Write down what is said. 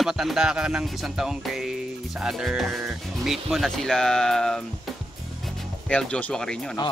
Matanda ka ng isang taong kay sa other mate mo na sila L. Joshua Carino, no?